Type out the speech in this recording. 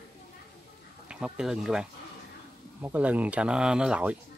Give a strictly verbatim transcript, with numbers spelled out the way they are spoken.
Móc cái lưng các bạn, móc cái lưng cho nó nó lội.